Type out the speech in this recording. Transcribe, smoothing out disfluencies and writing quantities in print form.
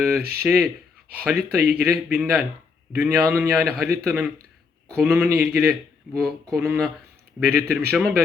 Şey harita ilgili binden dünyanın yani haritanın konumunu ilgili bu konumla belirtilmiş ama ben.